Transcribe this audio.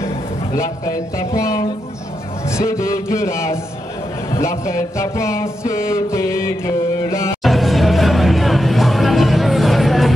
La fête à point, c'est dégueulasse. La fête à point, c'est dégueulasse.